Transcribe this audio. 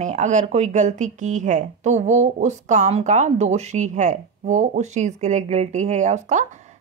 अगर कोई गलती की है तो वो उस काम का दोषी है, वो उस चीज़ के लिए गिल्टी है या उसका।